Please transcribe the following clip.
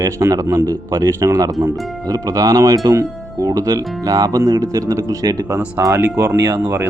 ഗവേഷണം നടത്തുന്നുണ്ട്, പരീക്ഷണങ്ങൾ നടത്തുന്നുണ്ട്. അതിൽ പ്രധാനമായിട്ടും കൂടുതൽ ലാഭം നേടിത്തരുന്നൊരു കൃഷിയായിട്ട് കാണുന്ന സാലിക്കോർണിയ എന്ന് പറയുന്ന.